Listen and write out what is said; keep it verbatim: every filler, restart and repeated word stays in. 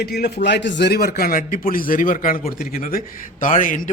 Material ഫുള്ളായിട്ട് സെറി വർക്കാണ്, അടിപൊളി സെറി വർക്കാണ് കൊടുത്തിരിക്കുന്നത്. താഴെ എൻഡ്.